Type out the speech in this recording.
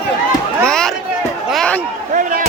মার, ভাঙ।